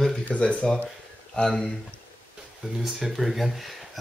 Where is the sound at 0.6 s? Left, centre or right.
Left.